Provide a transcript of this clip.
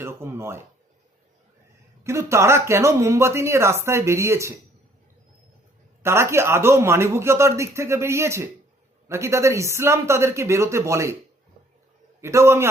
সেরকম নয়। কিন্তু তারা কেন মোমবাতি নিয়ে রাস্তায় বেরিয়েছে? তারা কি আদৌ মানবিকতার দিক থেকে বেরিয়েছে, নাকি তাদের ইসলাম তাদেরকে বেরোতে বলে? এটাও আমি